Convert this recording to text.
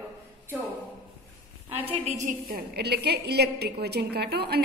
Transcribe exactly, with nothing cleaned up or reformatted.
જો, આ છે ડિજિટલ એટલે કે ઇલેક્ટ્રિક વજન કાંટો અને.